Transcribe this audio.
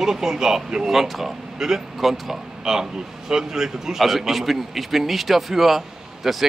Oder kontra, Jehova? Kontra. Bitte? Kontra. Ah, gut. Sollten Sie vielleicht dazu schreiben. Also ich bin nicht dafür, dass